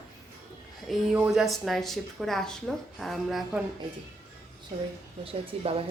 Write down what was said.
এই ও just night shift করে আসলো, আর আমরা এখন এই যে সবাই বসে আছি। বাবা।